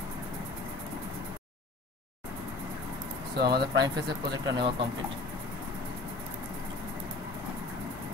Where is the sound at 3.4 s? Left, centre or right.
Right.